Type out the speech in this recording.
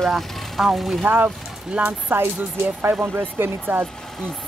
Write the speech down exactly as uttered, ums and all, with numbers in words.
And we have land sizes here. five hundred square meters is.